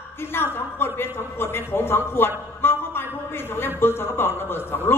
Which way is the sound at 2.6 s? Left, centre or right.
Left.